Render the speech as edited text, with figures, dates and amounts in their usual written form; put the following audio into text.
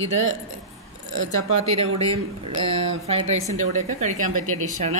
ഇത് ചപ്പാത്തിയുടെ കൂടെയും ഫ്രൈഡ് റൈസിന്റെ കൂടെയൊക്കെ കഴിക്കാൻ പറ്റിയ ഡിഷാണ്.